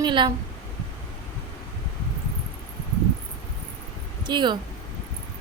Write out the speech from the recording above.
নিলাম। কি গো?